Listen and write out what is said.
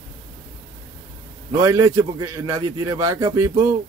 No hay leche porque nadie tiene vaca, people.